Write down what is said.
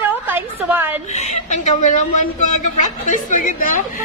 Times 1. Ang cameraman ko, aga practice pa gid, ah.